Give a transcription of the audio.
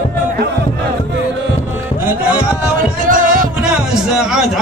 أنا عاونت ونزعت.